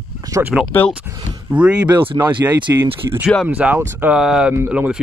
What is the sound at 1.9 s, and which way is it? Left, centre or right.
Speech, right.